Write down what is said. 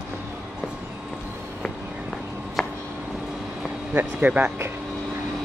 Let's go back.